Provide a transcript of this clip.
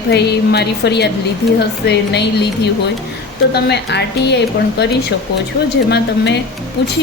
ભાઈ, મારી ફરિયાદ લીધી હશે, નહીં લીધી હોય, તો તમે આરટીઆઈ પણ કરી શકો છો, જેમાં તમે પૂછી.